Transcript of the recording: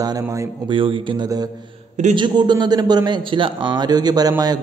പ്രധാനമായും ഉപയോഗിക്കുന്നത്. രുചി കൂട്ടുന്നതിന് പുറമെ ചില ആരോഗ്യപരമായ